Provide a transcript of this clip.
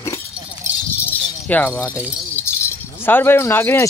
کیا بات ہے جی۔ صابر بھائی، ہن ناگریاں۔